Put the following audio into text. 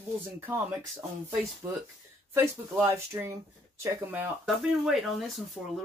And Comics on Facebook. Facebook live stream. Check them out. I've been waiting on this one for a little.